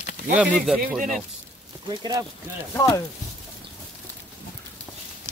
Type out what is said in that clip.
You gotta move that before it melts. Break it up. Good. No.